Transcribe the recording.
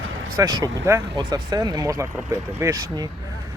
Все, що буде, оце все не можна кропити. Вишні,